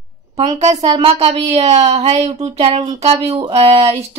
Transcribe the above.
पंकज शर्मा का भी है यूट्यूब चैनल, उनका भी।